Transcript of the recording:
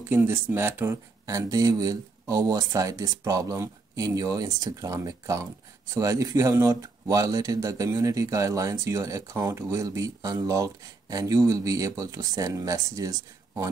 In this matter, and they will oversight this problem in your Instagram account. So guys, if you have not violated the community guidelines, your account will be unlocked and you will be able to send messages on.